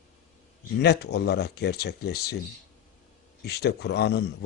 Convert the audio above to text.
Net olarak gerçekleşsin. İşte Kur'an'ın.